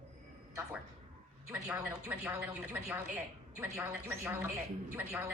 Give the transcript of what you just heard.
Dot 4. UNPRO N O UNPRO N O U UNPRO A A UNPRO UNPRO A A UNPRO.